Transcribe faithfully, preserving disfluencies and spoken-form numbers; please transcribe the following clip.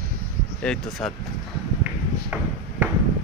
এই তো ছাদ।